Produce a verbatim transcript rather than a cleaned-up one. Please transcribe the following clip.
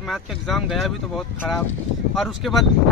Math का exam गया भी तो बहुत ख़राब। और उसके बाद।